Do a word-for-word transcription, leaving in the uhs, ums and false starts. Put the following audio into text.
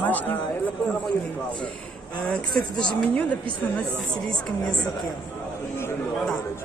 Домашней кухней. Кстати, даже меню написано на сицилийском языке. Да.